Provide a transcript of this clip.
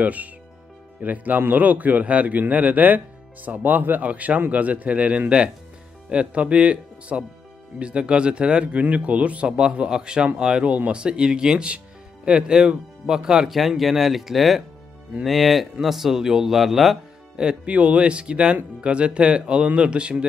Reklamları okuyor her gün nerede? Sabah ve akşam gazetelerinde. Evet, tabi bizde gazeteler günlük olur. Sabah ve akşam ayrı olması ilginç. Evet, ev bakarken genellikle neye, nasıl yollarla? Evet, bir yolu eskiden gazete alınırdı. Şimdi